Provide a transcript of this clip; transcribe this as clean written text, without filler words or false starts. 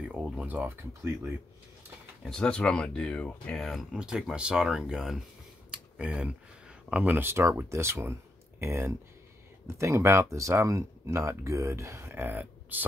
The old ones off completely. And so that's what I'm going to do. And I'm going to take my soldering gun and I'm going to start with this one. And the thing about this, I'm not good at